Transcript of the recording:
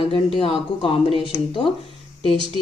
గంటి ఆకు కాంబినేషన్తో టేస్టీ.